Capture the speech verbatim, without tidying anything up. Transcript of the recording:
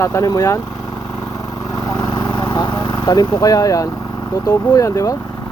Tanim mo yan? Ah, tanim po kaya yan? Tutubo yan, di ba?